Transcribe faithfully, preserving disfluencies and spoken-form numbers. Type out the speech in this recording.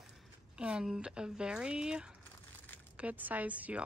And a very good sized yard.